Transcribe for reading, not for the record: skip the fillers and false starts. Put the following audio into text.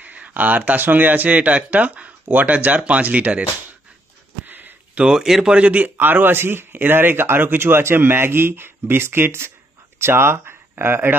আর তার সঙ্গে আছে এটা একটা ওয়াটার জার 5 লিটারের। তো এরপরে যদি আরও আসি, এধারে আরও কিছু আছে, ম্যাগি, বিস্কিটস, চা, এটা।